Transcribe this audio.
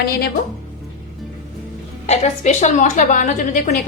বানিয়ে নেব। একটা স্পেশাল মশলা বানানোর জন্য দেখুন।